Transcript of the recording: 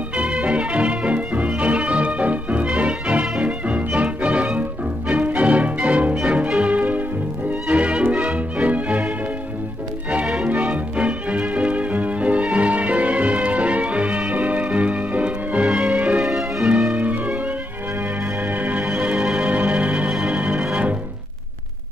(no speech)